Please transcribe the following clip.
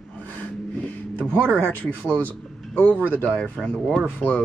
The water actually flows over the diaphragm. The water flows.